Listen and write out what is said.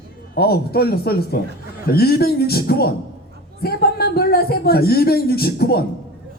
어우, 떨렸어, 떨렸어. 자, 269번. 세 번만 불러, 세 번. 자, 269번.